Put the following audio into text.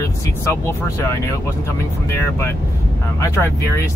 The seat subwoofer, so I knew it wasn't coming from there, but I tried various